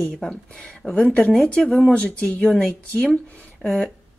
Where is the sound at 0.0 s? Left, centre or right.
Centre.